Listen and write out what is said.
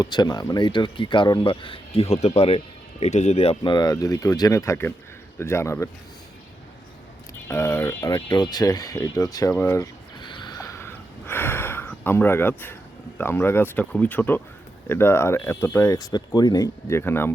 হচ্ছে না, মানে এটার কি কারণ বা কি হতে পারে, এটা যদি আপনারা যদি কেউ জেনে থাকেন তো জানাবেন। আর আরেকটা হচ্ছে, এটা হচ্ছে আমার আমড়া গাছ। তো আমড়া গাছটা খুবই ছোট, এটা আর এতটা এক্সপেক্ট করি নাই যে এখানে।